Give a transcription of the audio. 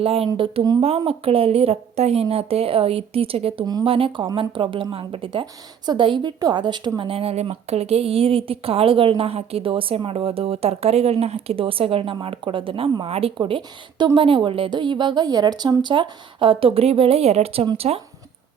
And ತುಂಬ ಮಕ್ಕಳಲ್ಲಿ ರಕ್ತಹೀನತೆ ಇತ್ತೀಚೆಗೆ ತುಂಬಾ ಕಾಮನ್ ಪ್ರಾಬ್ಲಮ್ ಆಗಿಬಿಟ್ಟಿದೆ. ಸೊ ದಯವಿಟ್ಟು ಆದಷ್ಟು ಮನೆಯಲ್ಲಿ ಮಕ್ಕಳಿಗೆ ಈ ರೀತಿ ಕಾಳುಗಳನ್ನ ಹಾಕಿ ದೋಸೆ ಮಾಡುವುದು, ತರಕಾರಿಗಳನ್ನ ಹಾಕಿ ದೋಸೆಗಳನ್ನ ಮಾಡಿಕೊಡೋದನ್ನು ಮಾಡಿಕೊಡಿ, ತುಂಬಾ ಒಳ್ಳೆಯದು. ಇವಾಗ 2 ಚಮಚ ತೊಗರಿಬೇಳೆ, 2 ಚಮಚ.